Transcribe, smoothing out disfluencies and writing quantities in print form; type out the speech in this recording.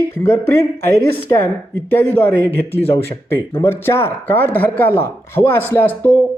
Fingerprint, iris scan इत्यादीद्वारे घेतली जाऊ शकते. नंबर 4, कार्ड धारकाला हवा असल्यास तो